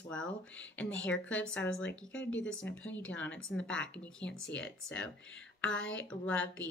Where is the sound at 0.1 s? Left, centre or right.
Centre.